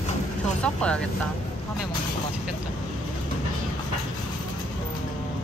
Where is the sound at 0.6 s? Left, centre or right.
Centre.